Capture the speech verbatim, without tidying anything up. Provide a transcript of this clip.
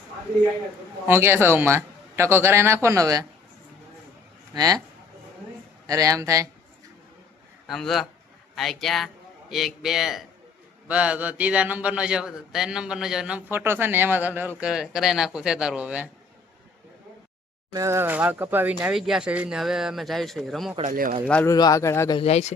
હું કે છો ઉમા, ટકો કરાવી નાખો ને હવે? હે, અરે એમ થાય. આમ જો, આ ક્યાં એક બે બસ, તો ત્રીજા નંબરનો જે ત્રણ નંબરનો જે ફોટો છે ને એમાં કરાવી નાખવું છે તારું હવે. અમે વાળ કપાવીને આવી ગયા છે ને હવે અમે જાય છે રમકડા લેવા. લાલુ આગળ આગળ જાય છે.